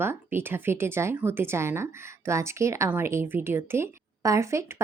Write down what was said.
পিঠা ফেটে যায়, হতে চায় না। তো আজকের আমার এই ভিডিওতে পারফেক্ট।